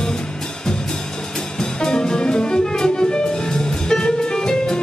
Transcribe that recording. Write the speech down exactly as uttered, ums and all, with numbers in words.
(no speech)